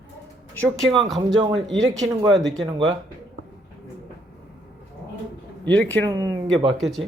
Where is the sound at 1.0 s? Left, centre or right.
Centre.